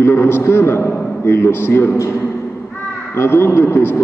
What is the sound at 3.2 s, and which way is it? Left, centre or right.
Speech, left.